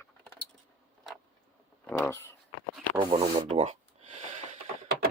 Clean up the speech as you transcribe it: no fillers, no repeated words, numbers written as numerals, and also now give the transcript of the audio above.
Зараз. Спроба номер 2.